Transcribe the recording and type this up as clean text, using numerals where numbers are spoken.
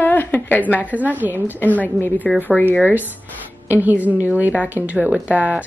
Guys, Max has not gamed in like maybe 3 or 4 years, and he's newly back into it with that.